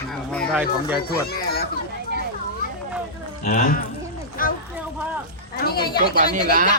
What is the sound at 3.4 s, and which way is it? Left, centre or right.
Speech, left.